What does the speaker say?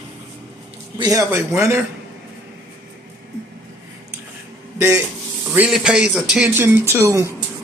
We have a winner that really pays attention to